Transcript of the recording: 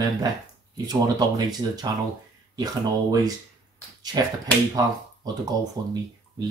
Remember, if you want to donate to the channel, you can always check the PayPal or the GoFundMe.